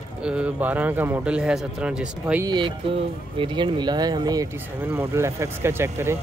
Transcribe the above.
12 का मॉडल है, 17 जिस भाई एक वेरिएंट मिला है हमें 87 मॉडल FX का, चेक करें।